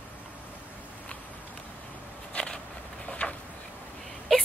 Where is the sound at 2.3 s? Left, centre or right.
Left.